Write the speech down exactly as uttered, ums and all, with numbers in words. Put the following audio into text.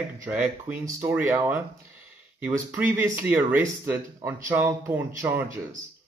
Drag Queen Story Hour. He was previously arrested on child porn charges.